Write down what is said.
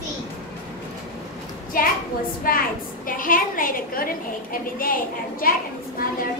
Jack was right. The hen laid a golden egg every day, and Jack and his mother